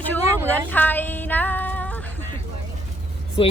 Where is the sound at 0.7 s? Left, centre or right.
Centre.